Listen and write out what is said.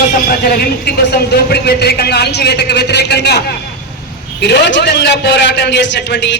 కోసం, ప్రజల విముక్తి కోసం, దోపిడీకి వ్యతిరేకంగా, అణచివేతకు వ్యతిరేకంగా విరోచితంగా పోరాటం చేసినటువంటి ఈ